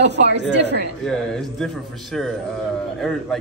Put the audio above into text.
So far, it's different. Yeah, it's different for sure.